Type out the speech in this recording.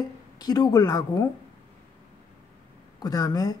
기록을 하고 그 다음에.